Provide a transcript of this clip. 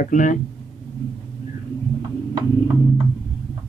रखना है।